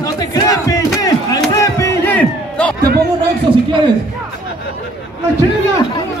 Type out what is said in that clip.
No te creas. Cepillín, Cepillín. No, te pongo un Oxxo si quieres. La chela.